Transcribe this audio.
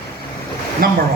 Number